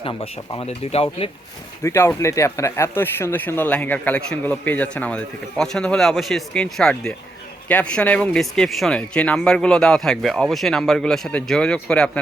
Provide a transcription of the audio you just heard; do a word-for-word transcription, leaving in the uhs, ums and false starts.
Number shop. আমাদের দুইটা outlet, দুইটা আউটলেটে আপনারা এত সুন্দর সুন্দর লেহেঙ্গার কালেকশনগুলো পেয়ে যাচ্ছেন আমাদের থেকে। পছন্দ হলে অবশ্যই স্ক্রিনশট দিয়ে ক্যাপশনে এবং ডিসক্রিপশনে যে নাম্বারগুলো দেওয়া থাকবে, অবশ্যই নাম্বারগুলোর সাথে যোগাযোগ করে আপনারা।